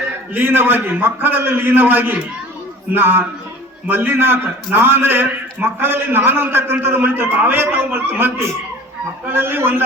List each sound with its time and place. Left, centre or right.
0.3 s a man's voice: right
9.3 s a man's voice: right